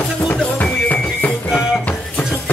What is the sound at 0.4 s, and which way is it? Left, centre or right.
Music, left.